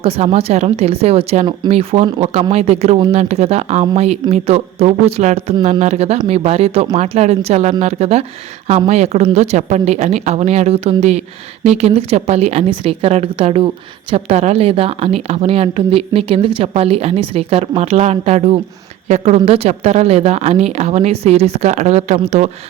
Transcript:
ఒక సమాచారం తెలిసే వచ్చాను. మీ ఫోన్ ఒక అమ్మాయి దగ్గర ఉందంట కదా, ఆ అమ్మాయి మీతో దోబూచులాడుతుందన్నారు కదా, మీ భార్యతో మాట్లాడించాలన్నారు కదా, ఆ అమ్మాయి ఎక్కడుందో చెప్పండి అని అవని అడుగుతుంది. నీకెందుకు చెప్పాలి అని శ్రీకర్ అడుగుతాడు. చెప్తారా లేదా అని అవని అంటుంది. నీకెందుకు చెప్పాలి అని శ్రీకర్ మరలా అంటాడు. ఎక్కడుందో చెప్తారా లేదా అని అవని సీరియస్గా అడగటంతో.